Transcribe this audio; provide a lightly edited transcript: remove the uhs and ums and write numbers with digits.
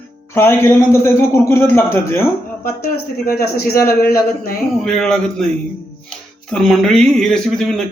Fry केल्यानंतर त्यातून कुरकुरीतच लागतात ते. हां. पातळ असते ती, काय जास्त शिजायला वेळ लागत नाही. वेळ लागत नाही. तर मंडळी, ही रेसिपी तुम्ही नक्की.